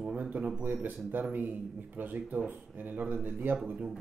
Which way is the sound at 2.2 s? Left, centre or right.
Centre.